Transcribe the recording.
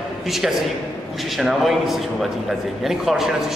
هیچ کسی گوش شنوایی نیستش بابت این قضیه. یعنی کارشناسی.